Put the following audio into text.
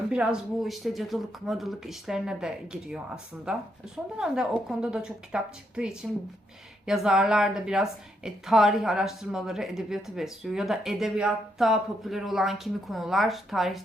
Biraz bu işte cadılık madılık işlerine de giriyor aslında. Son dönemde o konuda da çok kitap çıktığı için yazarlar da biraz tarih araştırmaları edebiyatı besliyor. Ya da edebiyatta popüler olan kimi konular tarih.